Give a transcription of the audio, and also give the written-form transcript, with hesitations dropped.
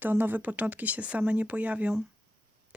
To nowe początki się same nie pojawią.